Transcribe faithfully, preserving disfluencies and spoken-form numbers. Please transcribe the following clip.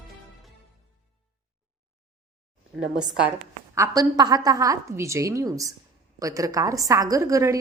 नमस्कार, आपण पाहत आहात विजय न्यूज. पत्रकार सागर गरड.